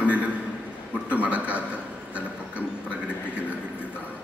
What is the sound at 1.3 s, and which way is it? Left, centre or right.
Speech, right.